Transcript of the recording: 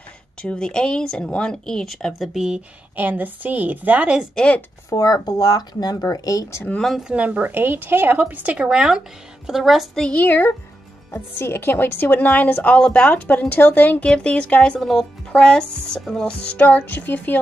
Two of the A's and one each of the B and the C. That is it for block number 8, month number 8. Hey, I hope you stick around for the rest of the year. Let's see, I can't wait to see what 9 is all about. But until then, give these guys a little press, a little starch if you feel